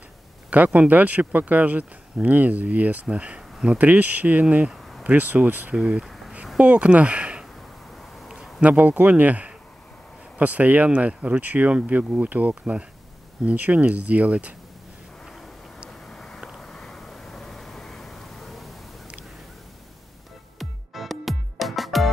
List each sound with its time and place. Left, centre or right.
0.7 s speech: right
3.7 s speech: right
5.8 s speech: centre
6.0 s a sound: centre
6.6 s speech: right
8.3 s a sound: centre
8.6 s speech: right
16.1 s vehicle: centre
16.4 s a sound: centre
20.5 s music: centre